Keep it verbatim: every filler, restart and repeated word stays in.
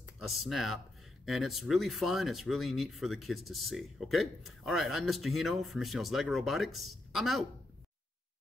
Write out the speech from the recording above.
a snap. And it's really fun. It's really neat for the kids to see. Okay? All right, I'm Mister Hino from Mister Hino's LEGO Robotics. I'm out.